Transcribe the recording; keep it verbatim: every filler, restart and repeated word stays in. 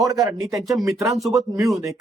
सावरकरांनी त्यांच्या मित्रांसोबत मिळून.